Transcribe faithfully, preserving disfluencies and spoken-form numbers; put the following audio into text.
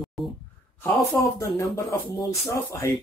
to half of the number of moles of I.